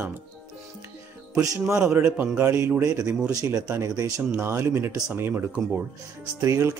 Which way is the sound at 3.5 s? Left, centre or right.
Right.